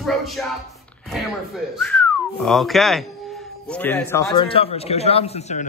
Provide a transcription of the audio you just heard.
Road Shop Hammer Fist. Okay. It's getting tougher and tougher. It's Coach Robinson's turn.